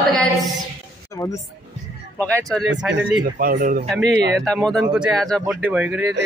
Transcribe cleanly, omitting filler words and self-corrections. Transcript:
लगायत अहिले फाइनली हामी यता मदनको चाहिँ आज बर्थडे भएको रे।